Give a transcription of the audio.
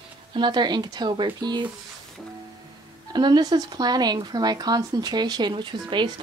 Another Inktober piece. And then this is planning for my concentration, which was based